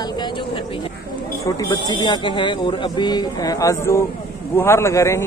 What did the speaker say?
का है जो घर पे है। छोटी बच्ची भी यहाँ के है और अभी आज जो गुहार लगा रहे हैं।